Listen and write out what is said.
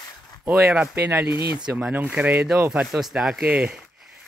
O era appena all'inizio, ma non credo. Fatto sta che